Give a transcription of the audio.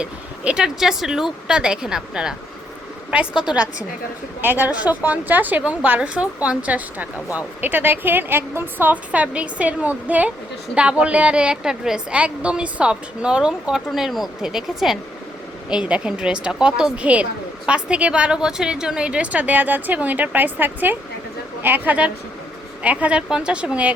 এটার জাস্ট লুকটা দেখেন আপনারা। প্রাইস কত রাখছেন? 1150 এবং 1250 টাকা। ওয়াও, এটা দেখেন একদম সফট ফ্যাব্রিক্সের মধ্যে ডাবল লেয়ারের একটা ড্রেস, একদমই সফট নরম কটনের মধ্যে। দেখেছেন? এই যে দেখেন ড্রেসটা কত ঘের। 5 থেকে 12 বছরের জন্য এই ড্রেসটা দেওয়া যাচ্ছে এবং এটার প্রাইস থাকছে 1050 এবং